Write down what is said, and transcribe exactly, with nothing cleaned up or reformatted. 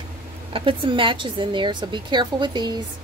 I put some matches in there, so be careful with these.